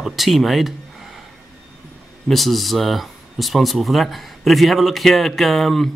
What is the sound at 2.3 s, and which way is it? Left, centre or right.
Speech, centre.